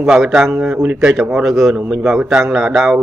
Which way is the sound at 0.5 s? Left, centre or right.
Right.